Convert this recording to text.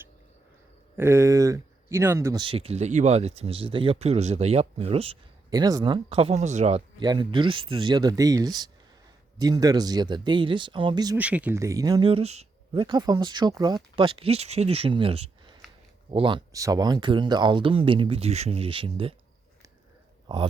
İnandığımız şekilde ibadetimizi de yapıyoruz ya da yapmıyoruz. En azından kafamız rahat. Yani dürüstüz ya da değiliz, dindarız ya da değiliz ama biz bu şekilde inanıyoruz ve kafamız çok rahat. Başka hiçbir şey düşünmüyoruz. Ulan sabahın köründe aldım beni bir düşünce şimdi. Abi.